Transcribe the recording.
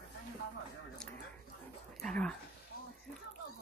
따라와.